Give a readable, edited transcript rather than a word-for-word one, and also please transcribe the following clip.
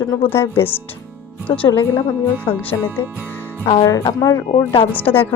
জন্য বোধহয় বেস্ট। তো চলে গেলাম আমি ওর ফাংশনেতে। আর আমার ওর ডান্সটা দেখা।